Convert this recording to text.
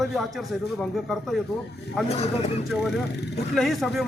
आचारसंहितेचा भंग करता येतो. आम्ही उद्या तुमच्यावाल्या कुठल्याही सभेमध्ये.